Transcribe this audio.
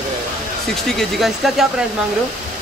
60 kg का। इसका क्या प्राइस मांग रहे हो?